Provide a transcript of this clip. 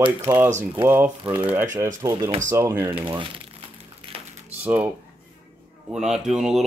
White Claws in Guelph, or they're actually, I was told they don't sell them here anymore. So we're not doing a little.